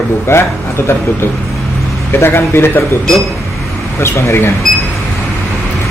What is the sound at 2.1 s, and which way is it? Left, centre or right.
Speech, left.